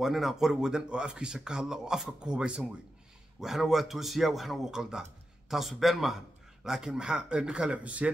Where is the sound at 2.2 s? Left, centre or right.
Right.